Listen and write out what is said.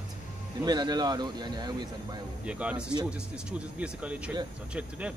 The men of the Lord out there on the highways and byways. Yeah, because this truth is basically a threat. Yeah. It's a threat to them.